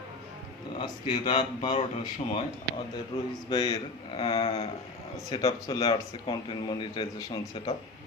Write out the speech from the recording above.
তো আজকে রাত 12টার সময় আমাদের রহিস ভাইয়ের সেট আপ চলে আসছে, content monetization set up.